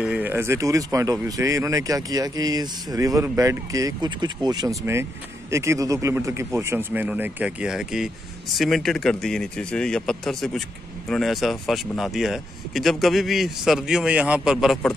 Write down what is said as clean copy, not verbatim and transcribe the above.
As a tourist point of view से इन्होंने क्या किया कि इस रिवर बेड के कुछ कुछ पोर्शंस में, एक एक दो दो किलोमीटर के पोर्शंस में इन्होंने क्या किया है कि सीमेंटेड कर दी है नीचे से, या पत्थर से कुछ उन्होंने ऐसा फर्श बना दिया है कि जब कभी भी सर्दियों में यहाँ पर बर्फ़ पड़ती।